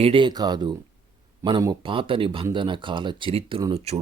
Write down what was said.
నేడే కాదు, మనము పాత నిబంధన కాల చరిత్రను.